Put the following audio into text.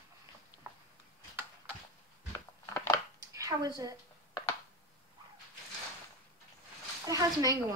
How is it? It has mango.